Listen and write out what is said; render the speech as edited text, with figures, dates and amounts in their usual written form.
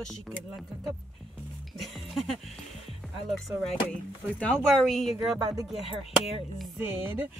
I look so raggedy, but don't worry, your girl about to get her hair zid.